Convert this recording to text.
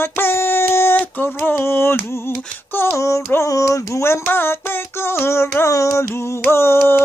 Pé kòròlù kòròlù, ẹ máa pé kòròlù o.